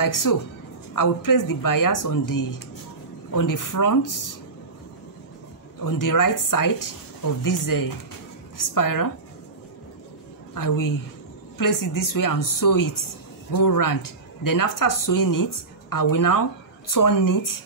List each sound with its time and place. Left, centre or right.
0.0 s speech: left
5.8 s speech: left
10.5 s a woman's voice: left